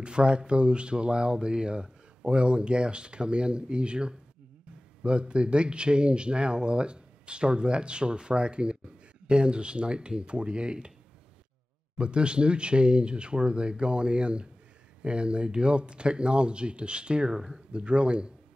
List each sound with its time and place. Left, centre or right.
0.0 s speech: right
12.0 s speech: right
17.2 s speech: centre
17.7 s speech: right